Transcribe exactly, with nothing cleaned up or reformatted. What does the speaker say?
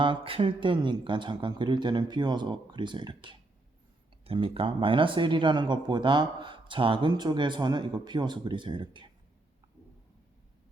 클 때니까 잠깐 그릴 때는 비워서 그리세요. 이렇게. 됩니까? 마이너스 일이라는 것보다 작은 쪽에서는 이거 비워서 그리세요. 이렇게.